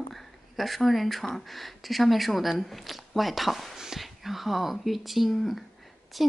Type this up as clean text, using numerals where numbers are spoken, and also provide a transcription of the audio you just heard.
一个双人床，这上面是我的外套，然后浴巾、镜。